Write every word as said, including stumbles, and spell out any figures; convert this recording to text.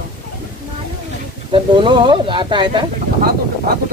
तो दोनों हो आता है। हाथ।